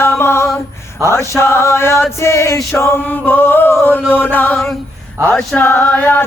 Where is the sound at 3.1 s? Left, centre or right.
Left.